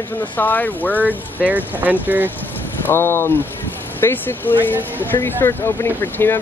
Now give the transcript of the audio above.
On the side, words there to enter. Basically, the Tribute Store is opening for team members.